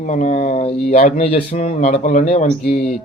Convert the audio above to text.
మన ఈ ఆర్గనైజేషన్ నడపాలని మనకి.